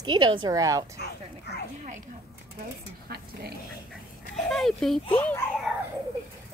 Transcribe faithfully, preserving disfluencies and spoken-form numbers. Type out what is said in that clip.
Mosquitoes are out. They're starting to come. Yeah, it got gross and hot today. Hi, baby.